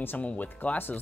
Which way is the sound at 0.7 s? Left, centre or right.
Left.